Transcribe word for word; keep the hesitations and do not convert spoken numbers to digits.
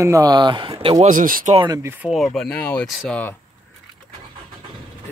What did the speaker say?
Uh, it wasn't starting before, but now it's uh,